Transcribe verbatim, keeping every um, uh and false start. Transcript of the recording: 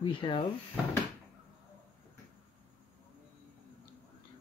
We have.